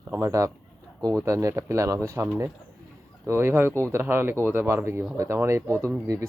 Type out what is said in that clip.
আমার একটা কবুতর নিয়ে একটা প্ল্যান আছে সামনে। তো এইভাবে কবুতর হারালে কবুতর বাড়বে কীভাবে? তো আমার এই প্রথম 2 পিস।